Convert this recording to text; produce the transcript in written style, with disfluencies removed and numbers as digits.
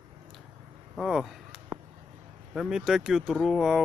Oh, let me take you through how